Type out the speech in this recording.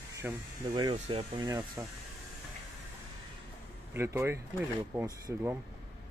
В общем, договорился я поменяться плитой, ну или полностью седлом.